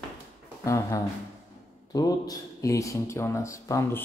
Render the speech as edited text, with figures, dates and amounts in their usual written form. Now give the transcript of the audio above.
Ага. Тут лесенки у нас, пандус.